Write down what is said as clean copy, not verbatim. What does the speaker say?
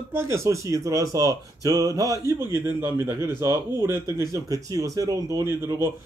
뜻밖의 소식이 들어와서 전화위복이 된답니다. 그래서 우울했던 것이 좀 그치고 새로운 돈이 들어오고.